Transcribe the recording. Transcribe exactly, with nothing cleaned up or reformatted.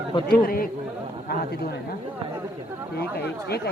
पत्तू. हा, ते दोन आहे ना, एक आहे, एक.